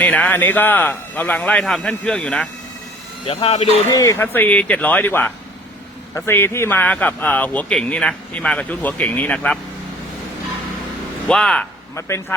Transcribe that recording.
นี่นะ อันนี้ก็กำลังไล่ทำแท่นเครื่องอยู่นะ เดี๋ยวพาไปดูที่คัสซี700ดีกว่า คัสซีที่มากับหัวเก่งนี่นะ ที่มากับชุดหัวเก่งนี้นะครับ ว่ามันเป็นใคร